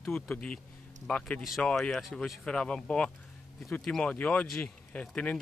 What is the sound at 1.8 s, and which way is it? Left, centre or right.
Speech, centre.